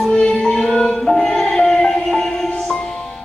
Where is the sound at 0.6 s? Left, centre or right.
Centre.